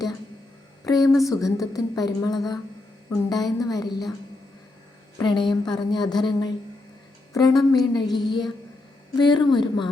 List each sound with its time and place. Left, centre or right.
0.9 s a woman's voice: centre
5.1 s a woman's voice: centre